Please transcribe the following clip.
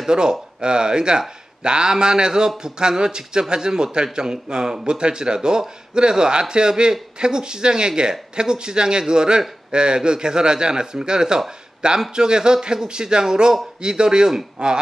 되도록 그러니까 남한에서 북한으로 직접 하지 못할지라도 그래서 아태협이 태국 시장에 그거를 개설하지 않았습니까? 그래서 남쪽에서 태국 시장으로 이더리움,